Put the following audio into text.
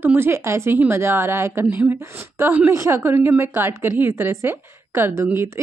तो मुझे ऐसे ही मज़ा आ रहा है करने में। तो अब मैं क्या करूँगी, मैं काट कर ही इस तरह से कर दूँगी। तो।